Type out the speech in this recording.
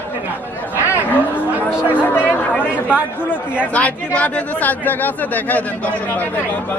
মাশাআল্লাহ। আমার এই যে বাটগুলো কি একদম? চারটি বাট হয়েছে, চার জায়গা আছে, দেখাই দেন দর্শক ভাই।